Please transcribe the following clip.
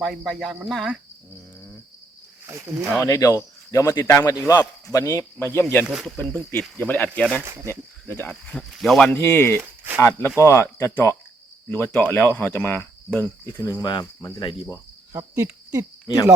ใบยางมันหนา ใบตัวนี้ เอาเนี่ยเดี๋ยวมาติดตามกันอีกรอบ วันนี้มาเยี่ยมเยียนเพิ่นเพิ่งติดยังไม่ได้อัดแก๊สนะเนี่ยเดี๋ยวจะอัด เดี๋ยววันที่อัดแล้วก็จะเจาะหรือว่าเจาะแล้วเราจะมาเบิ่งอีกทีหนึ่งว่ามันจะไหนดีบ่ ครับติด มีอย่าง